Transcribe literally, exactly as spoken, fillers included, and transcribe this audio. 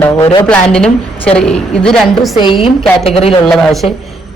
ഓരോ പ്ലാന്റിനും ചെറിയ, ഇത് രണ്ടും സെയിം കാറ്റഗറിയിലുള്ളതാണ്, പക്ഷെ.